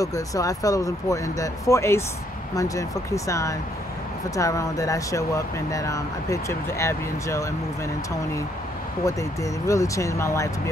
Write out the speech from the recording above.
Good. So I felt it was important that for Ace Mungin, for Kisan, for Tyrone, that I show up and that I pay tribute to Abby and Joe and Moving and Tony for what they did. It really changed my life to be